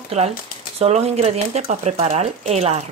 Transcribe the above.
Mostrar son los ingredientes para preparar el arroz.